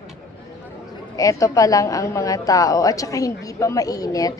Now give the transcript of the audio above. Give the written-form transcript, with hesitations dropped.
Eto pa lang ang mga tao at saka hindi pa mainit.